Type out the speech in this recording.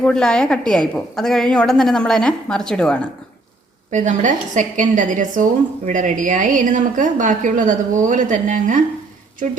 കൂടുതലായ കട്ടിയായി പോകും. അത് കഴിഞ്ഞ് ഉടൻ തന്നെ നമ്മളതിനെ മറിച്ചിടുവാണ്. അപ്പോൾ ഇത് നമ്മുടെ സെക്കൻഡ് അതിരസവും ഇവിടെ റെഡിയായി. ഇനി നമുക്ക് ബാക്കിയുള്ളത് അതുപോലെ തന്നെ അങ്ങ് ചുട്ട്.